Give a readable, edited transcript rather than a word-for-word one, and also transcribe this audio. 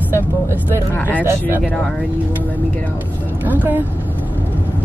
Simple. It's literally just that I asked you to get out already. You won't let me get out. So. Okay.